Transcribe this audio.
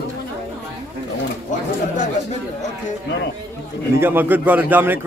And you got my good brother Dominic.